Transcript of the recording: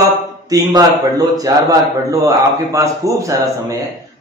आप 3 बार पढ़ लो, 4 बार पढ़ लो, आपके पास खूब सारा समय है।